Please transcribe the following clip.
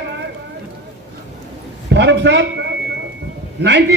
Farooq Saheb 90।